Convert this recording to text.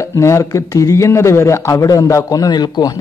നേർക്ക് തിരിയുന്നത് വരെ അവിടെ എന്താക്കും, ഒന്ന് നിൽക്കൂ.